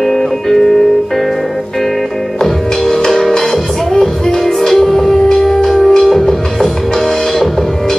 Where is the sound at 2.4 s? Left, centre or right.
Centre.